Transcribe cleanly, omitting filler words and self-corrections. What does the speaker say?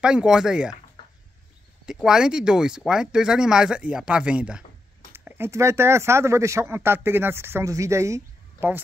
Para engorda aí, ó. Tem 42 animais aí, ó, para venda. Quem tiver interessado, eu vou deixar o contato dele na descrição do vídeo aí, para